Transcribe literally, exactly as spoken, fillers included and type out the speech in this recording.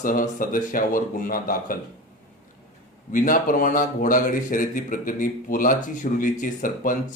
सदस्यावर गुन्हा दाखल. विनापरवाना घोडागाडी शर्यती प्रकरणी पुलाची शिरोलीचे सरपंच.